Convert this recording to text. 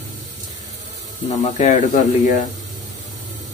नमक ऐड कर लिया।